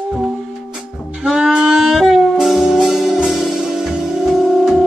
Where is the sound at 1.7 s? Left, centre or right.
Centre.